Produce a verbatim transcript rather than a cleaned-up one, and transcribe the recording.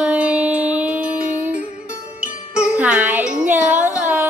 Hãy nhớ.